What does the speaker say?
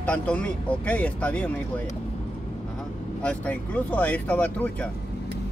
Tanto mí, ok, está bien, me dijo ella. Ajá. Hasta incluso ahí estaba Trucha.